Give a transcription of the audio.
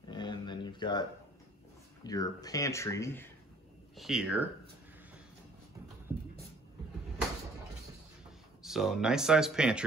And then you've got your pantry here. So nice size pantry.